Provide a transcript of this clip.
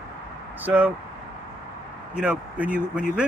So, you know, when you live